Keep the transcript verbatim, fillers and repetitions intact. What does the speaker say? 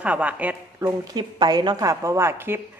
ค่ะว่าแอดลงคลิปไปเนาะค่ะเพราะว่าคลิป